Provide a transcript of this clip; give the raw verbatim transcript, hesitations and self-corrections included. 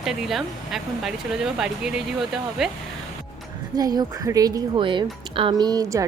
দিলাম, এখন বাড়ি চলে যাবো, বাড়ি গিয়ে রেডি হতে হবে। যাই হোক, রেডি হয়ে আমি।